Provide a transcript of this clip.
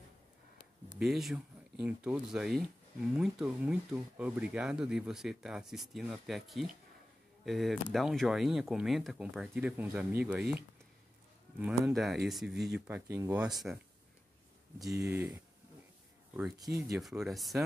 Beijo em todos aí. Muito, muito obrigado de você estar assistindo até aqui. Dá um joinha, comenta, compartilha com os amigos aí. Manda esse vídeo para quem gosta de orquídea, floração.